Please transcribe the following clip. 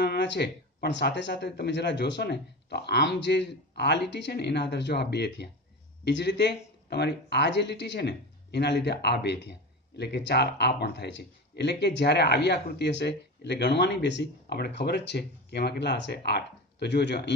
નાના છે, પણ સાથે સાથે તમે જરા જોશો ને તો આમ જે આ લીટી છે ને એના આધારે જો આ બે થયા, એ જ રીતે તમારી આ જે લીટી છે ને એના લીધે આ બે થયા, એટલે કે ચાર આ પણ થાય છે. એટલે કે જ્યારે આવી આકૃતિ હશે એટલે ગણવાની બેસી આપણે ખબર જ છે કે એમાં કેટલા હશે? 8. તો જોજો.